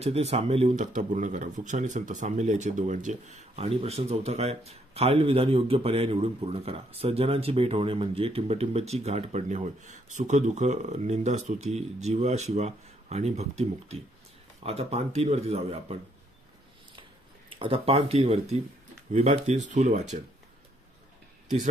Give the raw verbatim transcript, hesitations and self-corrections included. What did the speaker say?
ते साम्य लिहून तक्ता पूर्ण करा. वृक्ष आणि संत साम्य लिहायचे दोघांचे. आणि प्रश्न चौथा काय? खालील विधान योग्य पर्याय निवडून पूर्ण करा. सज्जनांची भेट होणे म्हणजे टिंबटिंबची गाठ पडणे होय. सुख दुःख, निंदास्तुती, जीवा शिवा आणि भक्तिमुक्ती. आता पान तीन वरती जाऊया आपण. आता पान तीन वरती विभाग तीन स्थूल वाचन. तिसरा.